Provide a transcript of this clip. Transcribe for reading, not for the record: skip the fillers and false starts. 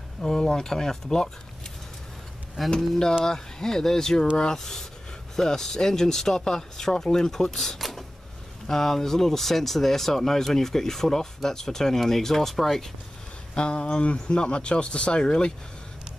Oil line coming off the block. And yeah, there's your engine stopper, throttle inputs. There's a little sensor there so it knows when you've got your foot off. That's for turning on the exhaust brake. Not much else to say really.